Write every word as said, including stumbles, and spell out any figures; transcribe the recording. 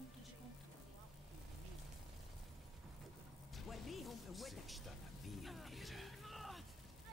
De controle. Você está na minha mira.